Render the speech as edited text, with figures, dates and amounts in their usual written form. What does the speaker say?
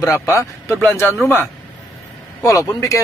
Berapa perbelanjaan rumah. Walaupun BKL.